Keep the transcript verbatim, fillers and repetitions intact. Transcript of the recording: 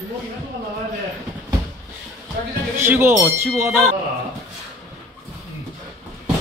치고 치고 가다.